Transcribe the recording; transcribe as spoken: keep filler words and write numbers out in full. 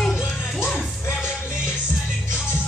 Dance.